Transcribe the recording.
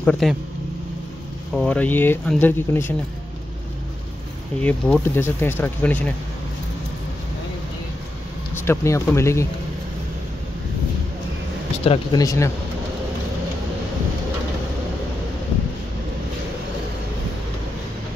करते हैं। और ये अंदर की कंडीशन है, ये बोट दे सकते हैं, इस तरह की कंडीशन है। स्टपनी आपको मिलेगी, इस तरह की कंडीशन है।